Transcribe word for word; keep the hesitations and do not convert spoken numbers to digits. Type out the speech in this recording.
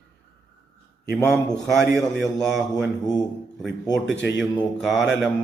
ഇമാം ബുഖാരി റളിയല്ലാഹു അൻഹു റിപ്പോർട്ട് ചെയ്യുന്നു, കാലലമ്മ.